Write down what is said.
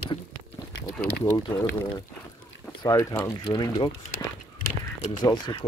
Wat ook grote sighthounds running dogs. It is also